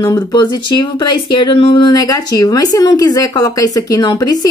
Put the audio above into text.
Número positivo, para a esquerda, número negativo. Mas se não quiser colocar isso aqui, não precisa.